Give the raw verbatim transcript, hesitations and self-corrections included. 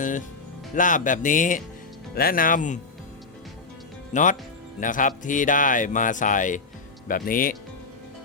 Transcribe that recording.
ราบแบบนี้ และนำน็อตนะครับที่ได้มาใส่แบบนี้